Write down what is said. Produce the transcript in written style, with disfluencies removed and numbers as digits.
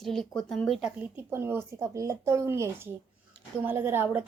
चिरलेली कोथिंबीर टाकली, ती पण व्यवस्थित आपल्याला तळून घ्यायची. तुम्हाला जर आवडत.